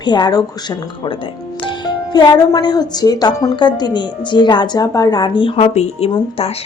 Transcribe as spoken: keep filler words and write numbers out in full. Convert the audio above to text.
ফেয়ারও ঘোষণা করে দেয়। ফেয়ারো মানে হচ্ছে তখনকার দিনে যে রাজা বা রানী হবে এবং তার।